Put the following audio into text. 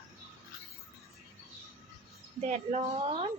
แดดร้อน